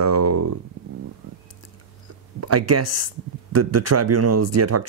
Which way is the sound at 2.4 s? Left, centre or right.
Right.